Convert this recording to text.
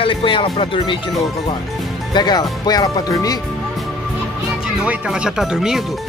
Ela e põe ela pra dormir de novo agora. Pega ela, põe ela pra dormir. De noite ela já tá dormindo.